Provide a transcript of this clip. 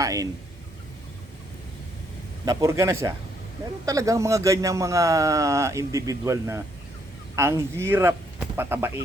Napurga na siya. Meron talagang mga ganyang mga individual na ang hirap patabain.